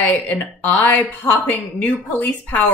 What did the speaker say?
An eye-popping new police power.